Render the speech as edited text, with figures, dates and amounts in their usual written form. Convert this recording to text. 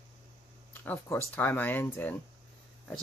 Of course, tie my ends in. I